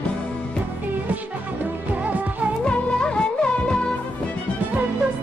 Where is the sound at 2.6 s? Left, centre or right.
Centre.